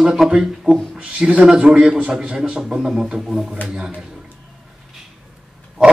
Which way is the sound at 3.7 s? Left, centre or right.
Centre.